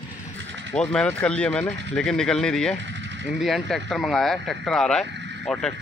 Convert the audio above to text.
बहुत मेहनत कर ली है मैंने, लेकिन निकल नहीं रही है। इन दी एंड ट्रैक्टर मंगाया है, ट्रैक्टर आ रहा है और ट्रैक्टर।